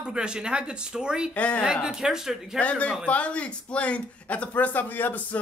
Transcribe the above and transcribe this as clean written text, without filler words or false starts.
Progression. It had good story. It had good character And they finally explained at the first half of the episode.